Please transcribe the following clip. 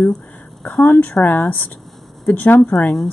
Contrast the jump rings.